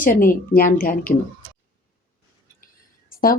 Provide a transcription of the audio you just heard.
ഞാൻ ധ്യാനിക്കുന്നു.